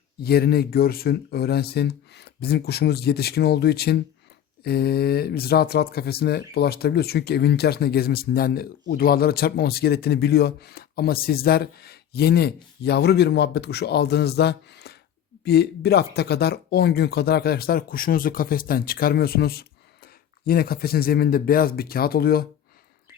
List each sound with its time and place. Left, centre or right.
0.2 s a man's voice: left